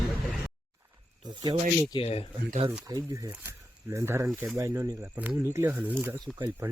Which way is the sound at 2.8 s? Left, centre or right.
Right.